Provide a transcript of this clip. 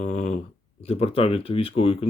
Департаменту військової.